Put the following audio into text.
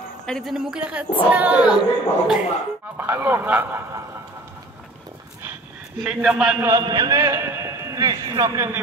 আর এর জন্য মুখে দেখা যাচ্ছে না। ভালো না, সেইটা পাগলা ফেলে কৃষ্ণকে।